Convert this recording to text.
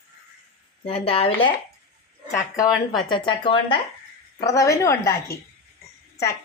ഞാൻ രാവിലെ പച്ചച്ചക്ക കൊണ്ട് പ്രഥമനും ഉണ്ടാക്കി.